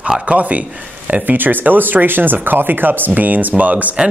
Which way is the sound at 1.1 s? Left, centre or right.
Right.